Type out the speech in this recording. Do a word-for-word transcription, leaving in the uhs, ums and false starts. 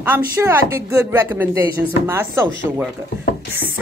I'm sure I get good recommendations from my social worker.